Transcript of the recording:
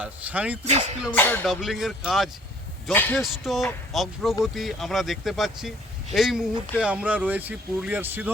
37 kilometre ডাবলিংয়ের কাজ যথেষ্ট অগ্রগতি আমরা দেখতে পাচ্ছি। এই মুহূর্তে আমরা রয়েছি পুরুলিয়ার।